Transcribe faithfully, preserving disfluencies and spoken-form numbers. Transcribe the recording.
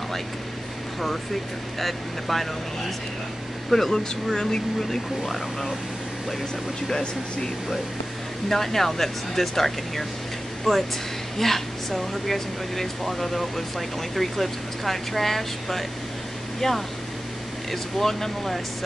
Like perfect at, by no means, but it looks really, really cool. I don't know, like I said, what you guys can see, but not now that's this dark in here. But yeah, so hope you guys enjoyed today's vlog, although it was like only three clips and it was kind of trash, but yeah, it's a vlog nonetheless. So.